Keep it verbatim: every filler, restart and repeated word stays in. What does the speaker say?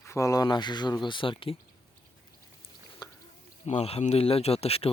ফলন আসা শুরু করছে আর কি। আলহামদুলিল্লাহ যথেষ্ট।